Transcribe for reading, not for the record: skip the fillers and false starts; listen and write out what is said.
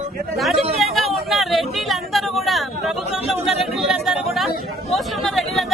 రాజకీయంగా ఉన్న రెడ్డిలందరూ కూడా, ప్రభుత్వంలో ఉన్న రెడ్డిలందరూ కూడా, పోస్టులు ఉన్న రెడ్డిలందరూ.